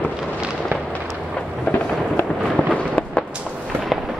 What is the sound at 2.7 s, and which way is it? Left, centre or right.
Fireworks, left.